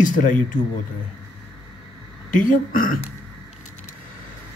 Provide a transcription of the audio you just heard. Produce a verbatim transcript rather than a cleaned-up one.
इस तरह ये ट्यूब होता है, ठीक है।